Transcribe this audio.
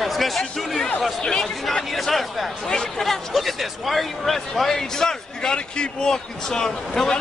Yes, you do need a press pass. I do not need a press pass. Where's your credentials? Look at this. Why are you arrested? Why are you doing Sir, you got to keep walking, sir. No,